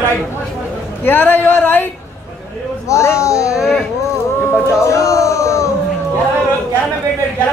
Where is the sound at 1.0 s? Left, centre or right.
Left.